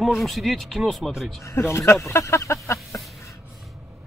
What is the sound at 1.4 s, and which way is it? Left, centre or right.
Speech, left.